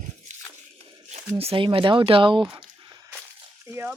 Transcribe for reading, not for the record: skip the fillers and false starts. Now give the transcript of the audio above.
Unsay madaw-daw.